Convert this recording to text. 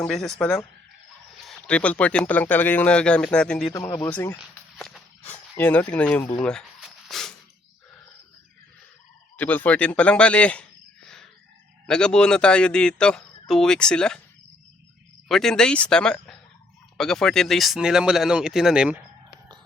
Beses pa lang. Triple 14 pa lang talaga yung nagagamit natin dito, mga busing. Yan o, tingnan niyo yung bunga. Triple 14 pa lang, bali. Nag-abono tayo dito. 2 weeks sila. 14 days, tama. Pagka 14 days nila mula nung itinanim.